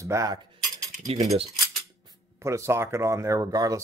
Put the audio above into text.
Back, you can just put a socket on there regardless.